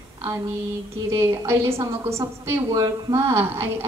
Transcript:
अनि के अरे, अहिलेसम्मको सबै वर्कमा आई।